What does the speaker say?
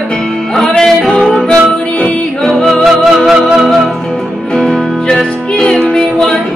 Of an old rodeo. Just give me one.